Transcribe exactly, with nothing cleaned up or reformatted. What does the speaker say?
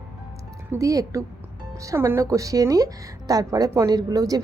দিয়ে একটু সামান্য কষিয়ে নিয়ে তারপরে পনিরগুলোও যে।